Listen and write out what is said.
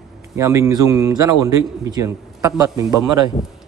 Nhà mình dùng rất là ổn định, mình chuyển tắt bật mình bấm vào đây.